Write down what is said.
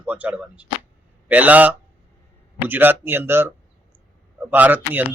પહોંચાડવાની છે. પહેલા ગુજરાતની અંદર, ભારતની અંદર.